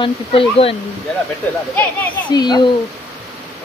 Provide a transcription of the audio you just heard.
Want people go and Yeah lah, better lah. See you.